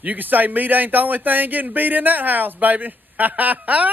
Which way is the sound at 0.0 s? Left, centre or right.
Right.